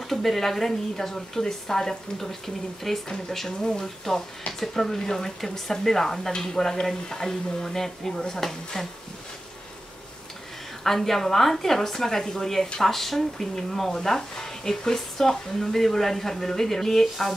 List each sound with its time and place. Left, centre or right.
0.0 s speech: centre
10.8 s speech: centre